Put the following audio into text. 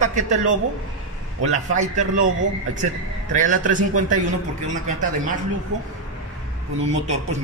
Paquete Lobo o la Fighter Lobo, etc. Traía la 351 porque era una camioneta de más lujo, con un motor pues.